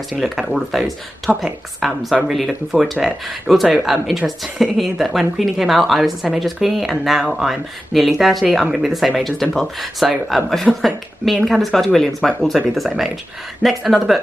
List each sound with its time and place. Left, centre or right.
0.2 s speech: centre